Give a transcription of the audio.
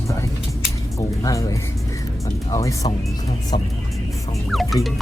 งงมากเลย มันเอาไว้ส่องส่องส่องฟิง